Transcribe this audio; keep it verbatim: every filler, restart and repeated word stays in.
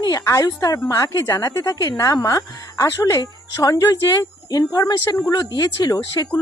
আয়ুষ তার মাকে জানাতে থাকে, না মা, আসলে সঞ্জয় যে ইনফরমেশনগুলো দিয়েছিল সেগুলো।